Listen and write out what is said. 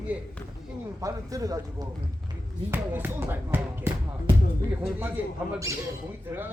이게 형님 발을 들어가지고 쏜다 이렇게. 이게 공이 이게 반발 공이 들어가.